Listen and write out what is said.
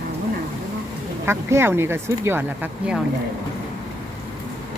ผักแพรวนี่ก็สุดยอดละผักแพรวนี่